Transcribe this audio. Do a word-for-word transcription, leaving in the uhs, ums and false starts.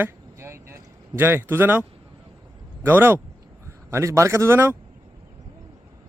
जय. तुझं नाव? गौरव. आणि बारका, तुझं नाव?